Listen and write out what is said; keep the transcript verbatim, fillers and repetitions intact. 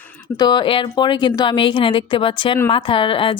তো এরপরে কিন্তু আমি এখানে দেখতে পাচ্ছেন মাথার।